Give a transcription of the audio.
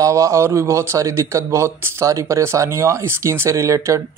अलावा और भी बहुत सारी दिक्कत, बहुत सारी परेशानियाँ स्किन से रिलेटेड।